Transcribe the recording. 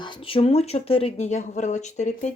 Чому 4 дні? Я говорила 4-5.